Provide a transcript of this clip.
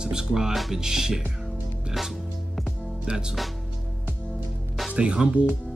Subscribe and share. That's all. That's all. Stay humble.